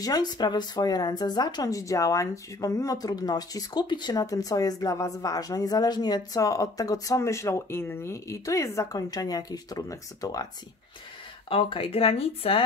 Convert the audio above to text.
Wziąć sprawy w swoje ręce, zacząć działać pomimo trudności, skupić się na tym, co jest dla Was ważne, niezależnie od tego, co myślą inni. I tu jest zakończenie jakichś trudnych sytuacji. Ok, granice.